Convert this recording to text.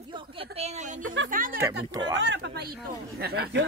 Dios, qué pena, yo ni usando la calculadora, papayito.